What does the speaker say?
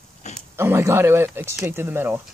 Oh my god, it went straight through the middle.